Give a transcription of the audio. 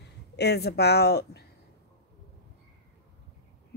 Is about